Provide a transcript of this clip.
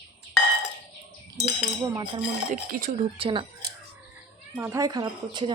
কী যে করবো, মাথার মধ্যে কিছু ঢুকছে না, মাথায় খারাপ করছে।